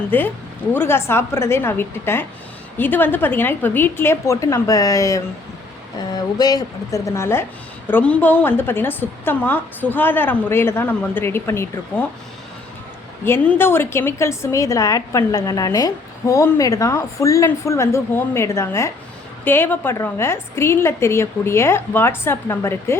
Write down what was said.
வந்து ஊறுகாய் சாப்பிட்றதே நான் விட்டுட்டேன். இது வந்து பார்த்திங்கன்னா இப்போ வீட்டிலே போட்டு நம்ம உபயோகப்படுத்துறதுனால ரொம்பவும் வந்து பார்த்திங்கன்னா சுத்தமாக சுகாதார முறையில் தான் நம்ம வந்து ரெடி பண்ணிகிட்ருக்கோம். எந்த ஒரு கெமிக்கல்ஸுமே இதில் ஆட் பண்ணலங்க. நான் ஹோம்மேடு தான், full and full வந்து ஹோம்மேடு தாங்க. தேவைப்படுறவங்க ஸ்க்ரீனில் தெரியக்கூடிய வாட்ஸ்அப் நம்பருக்கு.